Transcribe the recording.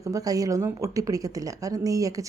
കയ്യിലൊന്നും ഒട്ടിപ്പിടിക്കത്തില്ല, കാരണം നെയ്യൊക്കെ.